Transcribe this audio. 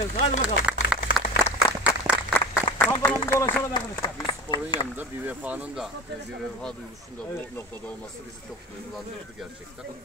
Hadi bakalım. Kampanamızı dolaşalım arkadaşlar. Bir sporun yanında bir vefanın da, bir vefa duygusunun da bu noktada olması bizi çok duygulandırdı gerçekten.